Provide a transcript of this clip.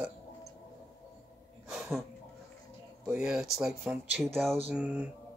But yeah, it's like from 2000.